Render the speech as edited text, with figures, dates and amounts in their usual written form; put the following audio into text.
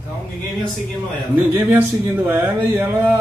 Então ninguém vinha seguindo ela. Ninguém vinha seguindo ela e ela.